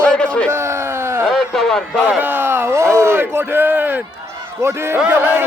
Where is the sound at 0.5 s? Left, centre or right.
Right.